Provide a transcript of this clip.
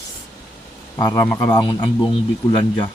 Para makabangon ang buong Bicolandia.